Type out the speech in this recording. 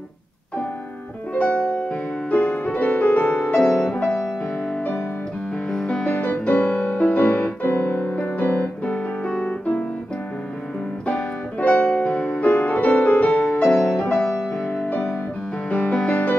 (no speech)